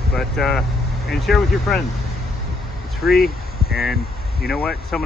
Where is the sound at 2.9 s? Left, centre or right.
Centre.